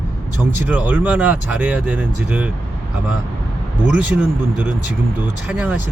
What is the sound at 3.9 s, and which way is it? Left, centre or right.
Speech, centre.